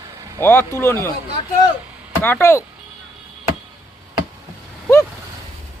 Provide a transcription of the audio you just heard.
অতুলনীয়। কাটো।